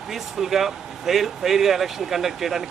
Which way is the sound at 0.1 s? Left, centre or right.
Centre.